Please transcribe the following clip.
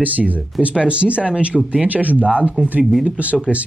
Precisa. Eu espero sinceramente que eu tenha te ajudado, contribuído para o seu crescimento.